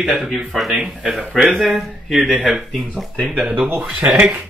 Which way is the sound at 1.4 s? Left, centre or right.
Centre.